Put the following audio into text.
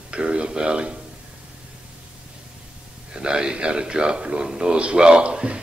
Imperial Valley. And I had a job loading those. Well,